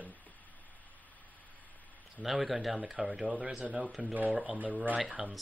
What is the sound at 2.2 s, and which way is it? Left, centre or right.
Speech, centre.